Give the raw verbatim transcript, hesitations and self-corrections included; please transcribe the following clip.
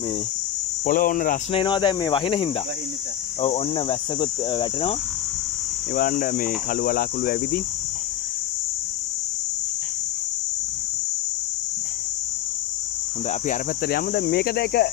මේ පොළොව ඔන්න රස්න එනවා දැන් මේ වහින හින්දා. වහින නිසා. ඔව්, ඔන්න වැස්සකුත් වැටෙනවා. මේ බලන්න මේ කළු වලාකුළු ඇවිදින්. හොඳයි, අපි අර පැත්තට යමු. දැන් මේකද එක.